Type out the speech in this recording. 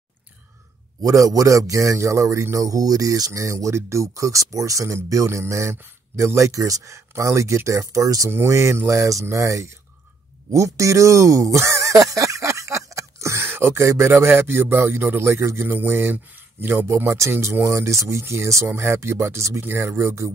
What up, gang? Y'all already know who it is, man. What it do? Cook Sports in the building, man. The Lakers finally get their first win last night. Whoop-de-doo. Okay, man, I'm happy about, you know, the Lakers getting the win. You know, both my teams won this weekend, so I'm happy about this weekend. Had a real good